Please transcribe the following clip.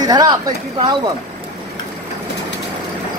धरा, आप स्पीड बढ़ाओ हम।